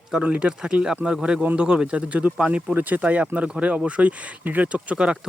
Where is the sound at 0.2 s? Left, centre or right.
Right.